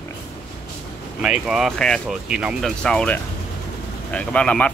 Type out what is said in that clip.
Máy có khe thổi khí nóng đằng sau đấy ạ. Đấy, các bác làm mát.